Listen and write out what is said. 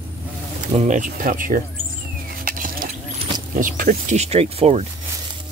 Little magic pouch here. It's pretty straightforward.